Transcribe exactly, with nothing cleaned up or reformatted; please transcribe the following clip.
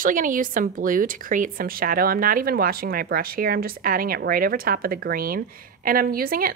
Actually gonna use some blue to create some shadow. I'm not even washing my brush here. I'm just adding it right over top of the green, and I'm using it